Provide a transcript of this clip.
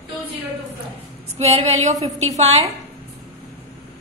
2025. Square value of 55?